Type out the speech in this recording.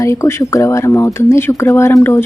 తారీఖు శుక్రవారం అవుతుంది. శుక్రవారం రోజు.